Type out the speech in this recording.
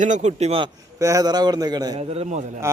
കുട്ടിമാ പേതറ കൊടുന്നേക്കണേ. മുതലാണ്.